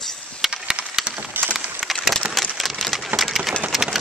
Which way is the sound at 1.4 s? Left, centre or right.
Right.